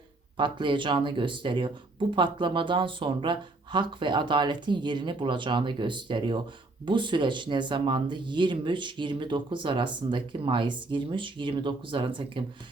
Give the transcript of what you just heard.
Patlayacağını gösteriyor. Bu patlamadan sonra hak ve adaletin yerini bulacağını gösteriyor. Bu süreç ne zamandı? 23-29 arasındaki Mayıs, 23-29 arasındaki.